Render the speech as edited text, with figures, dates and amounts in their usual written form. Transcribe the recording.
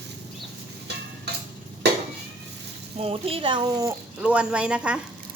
หมูที่เรารวนไว้นะคะ